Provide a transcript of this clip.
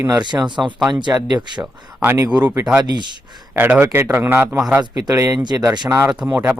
नरसिंह संस्थानचे अध्यक्ष आणि गुरुपीठाधीश ॲडव्होकेट रंगनाथ महाराज पितळे यांचे दर्शनार्थ मोठ्या.